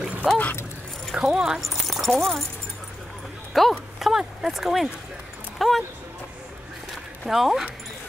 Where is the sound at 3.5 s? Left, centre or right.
Centre.